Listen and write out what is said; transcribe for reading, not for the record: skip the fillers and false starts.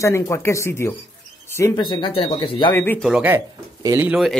En cualquier sitio. Siempre se enganchan en cualquier sitio. Ya habéis visto lo que es el hilo.